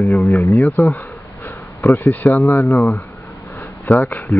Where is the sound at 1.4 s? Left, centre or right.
Left.